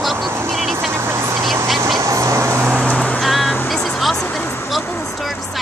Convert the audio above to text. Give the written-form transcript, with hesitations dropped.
Local community center for the city of Edmonds. This is also the local historic site.